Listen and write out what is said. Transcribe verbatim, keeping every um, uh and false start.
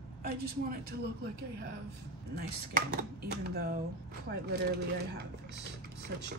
I just want it to look like I have nice skin, even though quite literally I have such